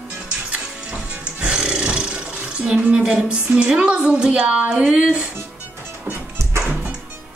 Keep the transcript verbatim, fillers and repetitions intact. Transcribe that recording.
Yemin ederim sinirim bozuldu ya. Üf.